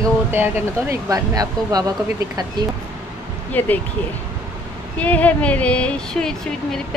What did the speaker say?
वो तैयार करना था। और एक बार मैं आपको बाबा को भी दिखाती हूँ। ये देखिए, ये है मेरे स्वीट स्वीट मेरे।